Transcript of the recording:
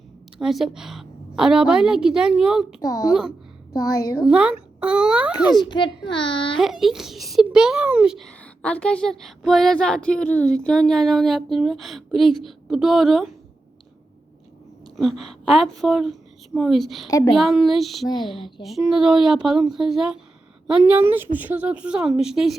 Maalesef arabayla giden yol Doğru. Doğru. Lan Allah. Kışkırtma. He, ikisi B almış. Arkadaşlar, Poyraz'a atıyoruz. Lütfen yani onu yaptırmıyor. Bu doğru. App for Movies. Ebe. Yanlış. Bu ne demek ya? Şunu da doğru yapalım kıza. Lan yanlışmış. Kız 30 almış. Neyse.